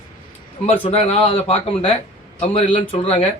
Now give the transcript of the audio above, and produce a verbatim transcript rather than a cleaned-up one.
Plumber சொன்னாங்க, நான் அதை பார்க்க மாட்டேன், பிளம்பர் இல்லைன்னு சொல்கிறாங்க.